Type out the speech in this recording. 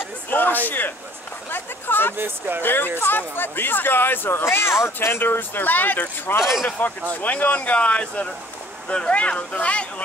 Bullshit. Let the cops. And this guy right here. These guys are bartenders. They're trying to fucking swing on guys that are.